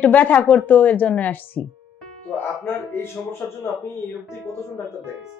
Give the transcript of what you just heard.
একটু ব্যথা করতো, এর জন্য আসছি। তো আপনার এই সমস্যার জন্য আপনি এই অবধি কতজন ডাক্তার দেখাইছেন?